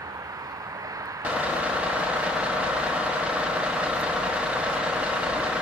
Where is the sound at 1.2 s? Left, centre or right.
Centre.